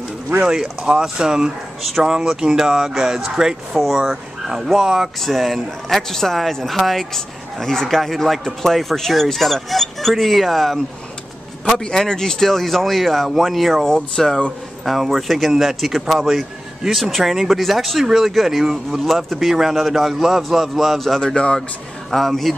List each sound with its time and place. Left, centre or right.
0.5 s speech: centre
2.5 s speech: centre
3.8 s speech: centre
11.8 s speech: centre
13.8 s speech: centre
14.9 s speech: centre
21.2 s speech: left
22.1 s speech: centre